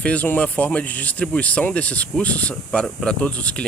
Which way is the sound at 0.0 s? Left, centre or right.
Left.